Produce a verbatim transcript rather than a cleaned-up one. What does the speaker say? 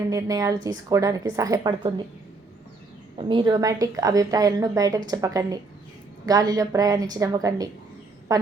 నిర్ణయాలు తీసుకోవడానికి సహాయపడుతుంది. మీ రొమాంటిక్ అభిప్రాయాలను బయటకు చెప్పకండి. గాలిలో ప్రయాణించనివ్వకండి.